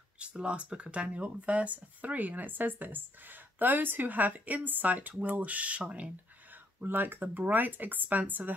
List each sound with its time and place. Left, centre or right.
0.2 s speech: right
6.5 s speech: right